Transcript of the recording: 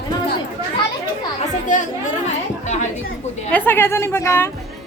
हे सगळ्याजणी बघा.